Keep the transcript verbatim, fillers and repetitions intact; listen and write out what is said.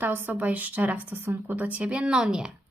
Ta osoba jest szczera w stosunku do Ciebie? No nie.